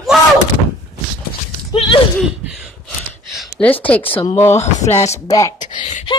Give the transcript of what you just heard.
Whoa! Let's take some more flashback.